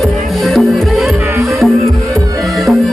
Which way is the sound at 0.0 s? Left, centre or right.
Centre.